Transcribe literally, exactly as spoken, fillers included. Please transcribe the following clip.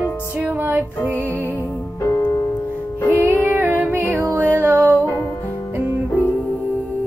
To my plea, hear me, willow, and weep.